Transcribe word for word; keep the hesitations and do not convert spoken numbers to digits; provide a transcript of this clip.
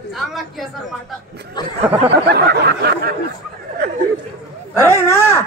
चांगला केसर माटा. अरे ना.